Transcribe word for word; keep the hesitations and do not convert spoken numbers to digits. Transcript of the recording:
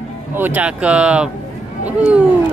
Oh, cakep. Uh.